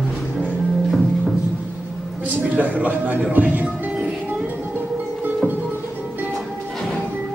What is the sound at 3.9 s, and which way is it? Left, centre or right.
Music, right.